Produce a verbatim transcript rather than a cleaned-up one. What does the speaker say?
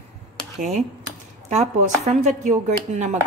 Okay? Tapos, from that yogurt na mag